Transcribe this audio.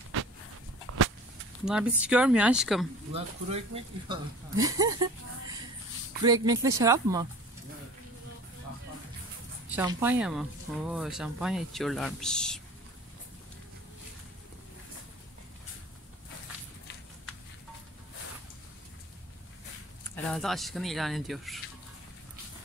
Bunlar biz hiç görmüyor aşkım. Bunlar kuru ekmek mi? Kuru ekmekle şarap mı? Evet. Şampanya mı? Oo, şampanya içiyorlarmış. Herhalde aşkını ilan ediyor.